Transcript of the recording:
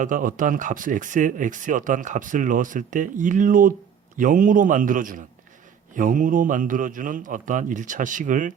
어떠한 값을 x에 어떠한 값을 넣었을 때 1로 0으로 만들어주는 어떠한 1차식을.